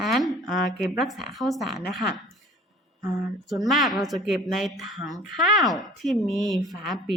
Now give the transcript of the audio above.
เก็บรักษาข้าวสารนะคะ ส่วนมากเราจะเก็บในถังข้าวที่มีฝาปิด